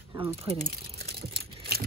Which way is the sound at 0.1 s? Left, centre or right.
Centre.